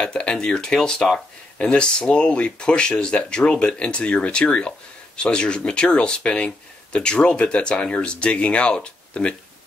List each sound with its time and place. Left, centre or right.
0.0 s speech: centre